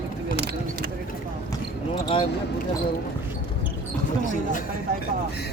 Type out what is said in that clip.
Ano na kaya mo yan? Buti naglaro ka. Tayo pa.